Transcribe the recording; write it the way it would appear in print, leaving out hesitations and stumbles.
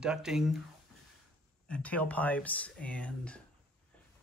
Ducting and tailpipes and